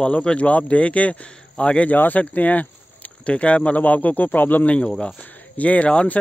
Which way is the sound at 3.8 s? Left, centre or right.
Left.